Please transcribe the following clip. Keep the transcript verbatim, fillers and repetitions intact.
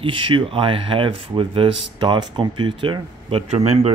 Issue I have with this dive computer, but remember,